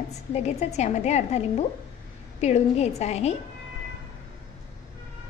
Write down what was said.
लगेचच यामध्ये अर्धा लिंबू पिळून घ्यायचा आहे.